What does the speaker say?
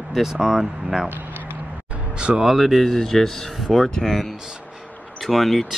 This on now. So all it is is just 4 tens, 2 on each.